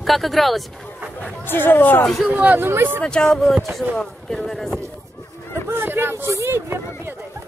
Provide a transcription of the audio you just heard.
Как игралось? Тяжело. Тяжело, но мы сначала было тяжело, первый раз. Но было две ничьи и две победы.